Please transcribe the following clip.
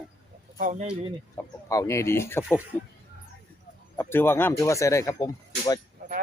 เขาใหญ่ดีนี่ ครับเผาใหญ่ดีครับผม ครับถือว่างามถือว่าใส่ได้ครับผมถือว่า